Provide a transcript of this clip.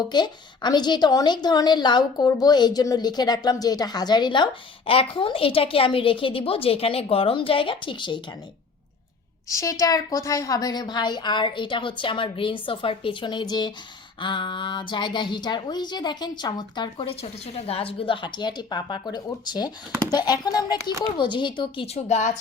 ওকে, আমি যেহেতু অনেক ধরনের লাউ করব এই জন্য লিখে রাখলাম যে এটা হাজারি লাউ। এখন এটাকে আমি রেখে দিব যেখানে গরম জায়গা ঠিক সেইখানে। সেটার কোথায় হবে রে ভাই। আর এটা হচ্ছে আমার গ্রিন সোফার পেছনে যে জায়গা হিটার, ওই যে দেখেন চমৎকার করে ছোট ছোট গাছগুলো হাঁটি হাঁটি পা পা করে উঠছে। তো এখন আমরা কি করব, যেহেতু কিছু গাছ